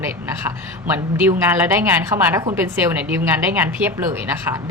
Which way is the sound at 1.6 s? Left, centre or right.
Centre.